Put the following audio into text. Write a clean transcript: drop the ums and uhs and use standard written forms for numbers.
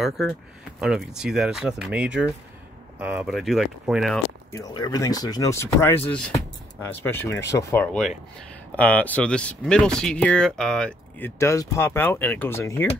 Darker. I don't know if you can see that. It's nothing major, but I do like to point out, you know, everything so there's no surprises, especially when you're so far away. So this middle seat here, it does pop out and it goes in here.